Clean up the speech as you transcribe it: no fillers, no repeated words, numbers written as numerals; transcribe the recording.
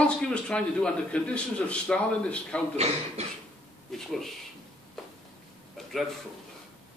Trotsky was trying to do under conditions of Stalinist counter-revolution, which was a dreadful